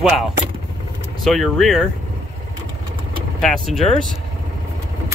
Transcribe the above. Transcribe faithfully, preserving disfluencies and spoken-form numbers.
Well. So your rear passengers.